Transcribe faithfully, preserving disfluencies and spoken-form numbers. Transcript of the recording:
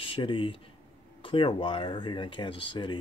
Shitty Clearwire here in Kansas City.